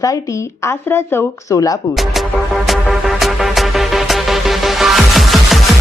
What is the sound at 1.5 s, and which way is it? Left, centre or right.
Speech, left.